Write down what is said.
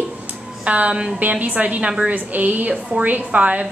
Bambi's ID number is A485.